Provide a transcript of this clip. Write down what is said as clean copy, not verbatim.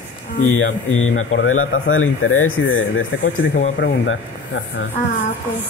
Y me acordé de la tasa del interés y de este coche, dije, voy a preguntar. Ajá. Ah, ok.